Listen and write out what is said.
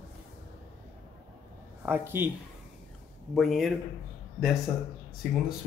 Aqui, o banheiro dessa segunda suíte.